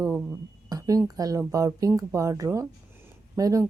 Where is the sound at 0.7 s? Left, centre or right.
Right.